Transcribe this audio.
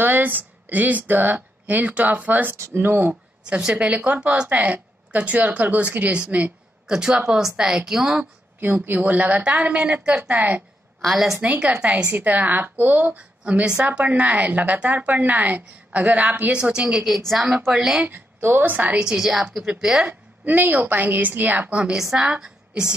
Tortoise reach the hill top first? No. सबसे पहले कौन पहुंचता है कछुआ और खरगोश की रेस में? कछुआ पहुंचता है। क्यों? क्योंकि वो लगातार मेहनत करता है, आलस नहीं करता है। इसी तरह आपको हमेशा पढ़ना है, लगातार पढ़ना है। अगर आप ये सोचेंगे कि एग्जाम में पढ़ लें तो सारी चीजें आपकी प्रिपेयर नहीं हो पाएंगी, इसलिए आपको हमेशा इस।